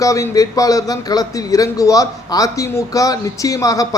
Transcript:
வேட்பாளர் தான் களத்தில் இறங்குவார். அதிமுக நிச்சயமாக.